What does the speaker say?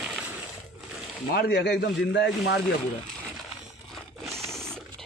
मार दिया क्या? एकदम जिंदा है कि मार दिया पूरा?